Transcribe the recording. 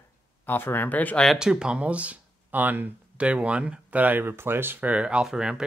Alpha Rampage. I had two pummels on day one that I replaced for Alpha Rampage.